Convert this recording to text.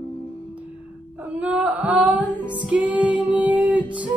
I'm not asking you to.